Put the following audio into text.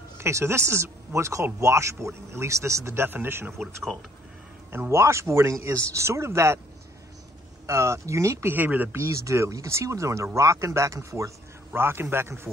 Okay, so this is what's called washboarding. At least this is the definition of what it's called. And washboarding is sort of that unique behavior that bees do. You can see what they're doing. They're rocking back and forth, rocking back and forth.